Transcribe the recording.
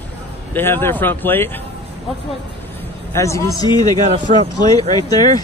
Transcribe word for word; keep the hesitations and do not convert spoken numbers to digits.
They have their front plate. As you can see, they got a front plate right there.